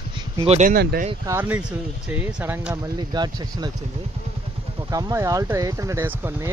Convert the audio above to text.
ఇంకోటి ఏంటంటే కార్నింగ్స్ వచ్చి సడన్గా మళ్ళీ ఘాట్ సెక్షన్ వచ్చింది. ఒక అమ్మాయి ఆల్టో 800 వేసుకొని.